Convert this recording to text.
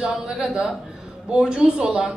Canlara da borcumuz olan.